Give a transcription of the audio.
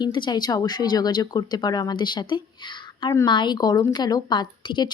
কিনতে চাইছো অবশ্যই যোগাযোগ করতে পারো আমাদের সাথে। আর মা এই গরমকালেও 5 থেকে।